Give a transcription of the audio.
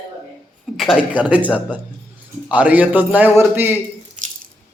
काय करायचं आता? अरे, येतच नाही वरती.